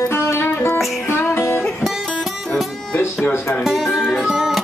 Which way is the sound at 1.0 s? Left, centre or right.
Left.